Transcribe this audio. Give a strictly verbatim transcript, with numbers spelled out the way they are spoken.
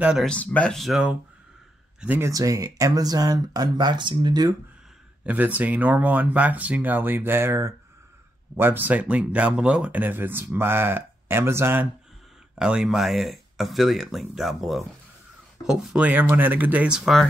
Another special, I think it's a Amazon unboxing to do. If it's a normal unboxing, I'll leave their website link down below. And if it's my Amazon, I'll leave my affiliate link down below. Hopefully everyone had a good day so far.